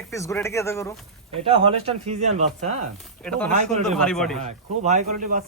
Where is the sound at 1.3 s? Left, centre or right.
Centre.